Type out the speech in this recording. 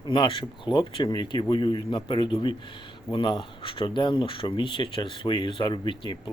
Нашим хлопцям, які воюють на передовій, вона щоденно, щомісяця з своєї заробітної